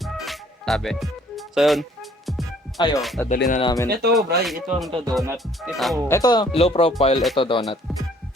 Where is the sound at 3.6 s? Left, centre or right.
Centre.